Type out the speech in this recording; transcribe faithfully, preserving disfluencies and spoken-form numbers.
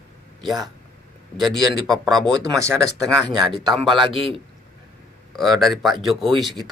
Ya, jadi yang di Pak Prabowo itu masih ada setengahnya, ditambah lagi eh, dari Pak Jokowi sekitar.